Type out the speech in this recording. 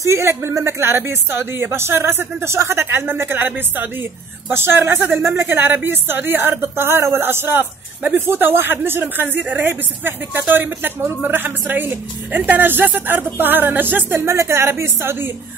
في لك بالمملكة العربية السعودية؟ بشار الأسد، انت شو اخذك على المملكة العربية السعودية؟ بشار الأسد، المملكة العربية السعودية أرض الطهارة والاشراف، ما بيفوتها واحد مجرم خنزير إرهابي سفاح دكتاتوري مثلك مولود من رحم إسرائيلي. انت نجست أرض الطهارة، نجست المملكة العربية السعودية.